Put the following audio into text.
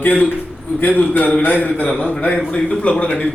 கேது இருக்கிறாரு, விநாயகர் இருக்கிறாருன்னா விநாயகர் கூட இடுப்புல கூட கட்டி.